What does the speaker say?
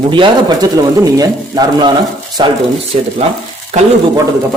முடியாத பட்சத்தில் வந்து நீங்கள் நார்மலான சால்ட் வந்து சேர்த்துக்கலாம். கல் உப்பு போட்டதுக்கு அப்புறம்.